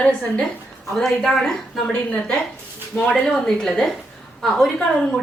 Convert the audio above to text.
രസമുണ്ട്. അപ്പോൾ ഇതാണ് നമ്മുടെ ഇന്നത്തെ മോഡൽ വന്നിട്ടുള്ളത്. ഒരു കളറും കൂടി.